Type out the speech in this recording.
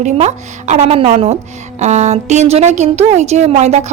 মা আর আমার ননদ, তিনজনাই কিন্তু ওই যে ময়দা।